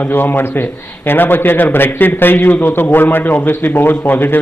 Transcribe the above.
જોવા મળશે. એના પછી અગર બ્રેક્સિટ થઈ ગયું તો ગોલ્ડ માટે ઓબ્વિયસલી બહુ જ પોઝિટિવ.